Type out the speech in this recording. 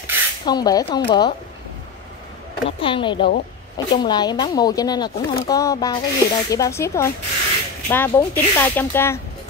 Không bể không vỡ. Nắp than đầy đủ. Nói chung là em bán mù cho nên là cũng không có bao cái gì đâu, chỉ bao ship thôi. 349 300k.